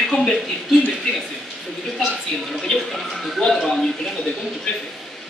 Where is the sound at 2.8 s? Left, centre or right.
Centre.